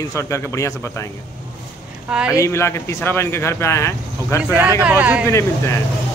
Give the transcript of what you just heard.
Short करके बढ़िया से बताएंगे। और अभी मिला के तीसरा बार इनके घर पे आए हैं और घर पे रहने के बावजूद भी नहीं मिलते हैं।